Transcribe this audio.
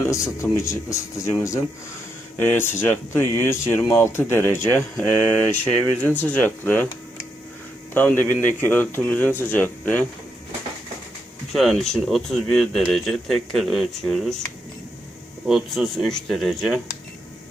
Isıtıcımızın sıcaklığı 126 derece. Şeyimizin sıcaklığı, tam dibindeki örtümüzün sıcaklığı şu an için 31 derece. Tekrar ölçüyoruz. 33 derece.